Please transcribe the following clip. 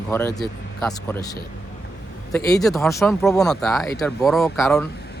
ঘরের যে কাজ করে সে। তো এই যে ধর্ষণ প্রবণতা, এটার বড় কারণ।